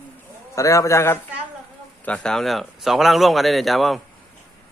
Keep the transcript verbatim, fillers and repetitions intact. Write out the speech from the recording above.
สวัสดีครับอาจารย์ครับ จากสามแล้วสองพลังร่วมกันได้เนี่ยอาจารย์ว่า